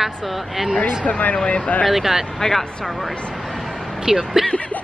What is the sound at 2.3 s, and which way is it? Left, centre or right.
Speech, centre.